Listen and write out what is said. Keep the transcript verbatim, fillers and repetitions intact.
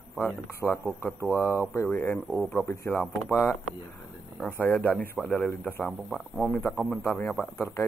Pak, Iya. selaku Ketua P W N U Provinsi Lampung, Pak. Iya, Pak Dani. Saya Danis, Pak, dari Lintas Lampung, Pak. Mau minta komentarnya, Pak, terkait